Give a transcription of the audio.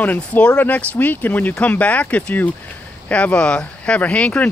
In Florida next week, and when you come back, if you have a hankering.